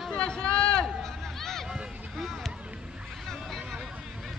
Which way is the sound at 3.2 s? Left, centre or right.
Centre.